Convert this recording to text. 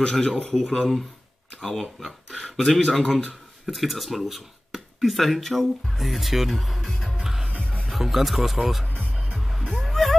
Wahrscheinlich auch hochladen. Aber ja, mal sehen, wie es ankommt. Jetzt geht's erstmal los. Bis dahin, ciao. Hey, jetzt hier unten. Kommt ganz groß raus.